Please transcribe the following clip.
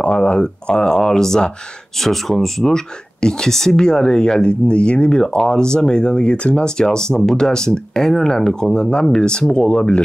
arıza söz konusudur. İkisi bir araya geldiğinde yeni bir arıza meydana getirmez ki aslında bu dersin en önemli konularından birisi bu olabilir.